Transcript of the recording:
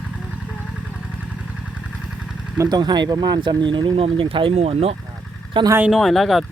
มันต้องให้ประมาณส่ำนี้เนาะลุงเนาะ มันจั่งไถม่วนเนาะ ครับ คันไฮ่น้อยแล้วก็